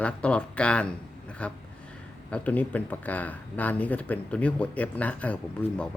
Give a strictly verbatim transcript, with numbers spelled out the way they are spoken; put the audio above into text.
ลักษณ์ตลอดกาลนะครับ แล้วตัวนี้เป็นปากกา ด้านนี้ก็จะเป็นตัวนี้หัว F นะ เออผมลืมบอก